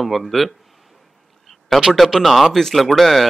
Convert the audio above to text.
வந்து டப்பு டப்புன்னு ஆஃபீஸில் கூட.